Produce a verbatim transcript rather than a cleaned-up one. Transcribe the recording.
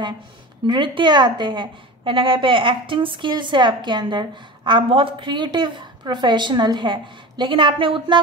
हैं, नृत्य आते हैं, कहीं ना कहीं पे एक्टिंग स्किल्स है आपके अंदर, आप बहुत क्रिएटिव प्रोफेशनल है, लेकिन आपने उतना।